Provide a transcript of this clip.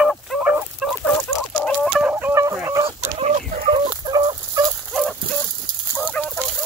Crap is it back in here?